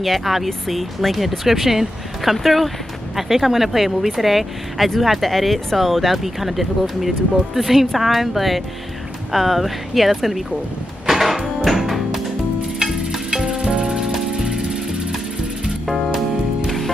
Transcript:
Yet, obviously, link in the description, come through. I think I'm gonna play a movie today. I do have to edit, so that'll be kind of difficult for me to do both at the same time, but yeah, that's gonna be cool.